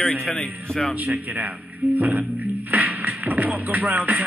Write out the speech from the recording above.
Gary Tenney sound. Check it out. I walk around.